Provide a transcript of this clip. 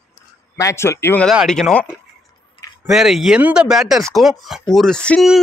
Maxwell இவங்க தான் அடிக்கணும். வேறு எந்த பேட்டர்ஸ்க்கும் ஒரு சின்ன